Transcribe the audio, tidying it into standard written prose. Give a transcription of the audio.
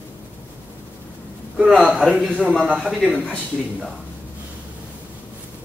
그러나 다른 길성을 만나 합이 되면 다시 길어진다.